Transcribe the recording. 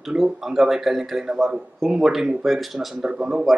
వృద్ధులు, అంగవైకల్యం కలిగిన వారు హోమ్ ఓటింగ్ ఉపయోగిస్తున్న సందర్భంలో వారి